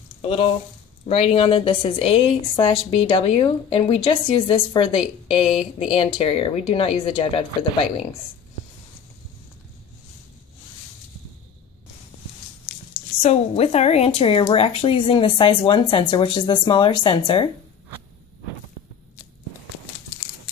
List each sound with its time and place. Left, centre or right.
0.2 s a woman's voice: left
13.2 s a woman's voice: left